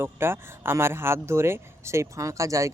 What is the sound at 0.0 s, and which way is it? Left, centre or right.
Speech, right.